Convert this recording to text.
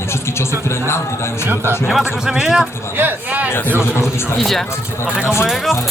Wszystkie ciosy, które nam wydają się, że Nie ma tego brzemienia? Jest! Idzie. A tego mojego?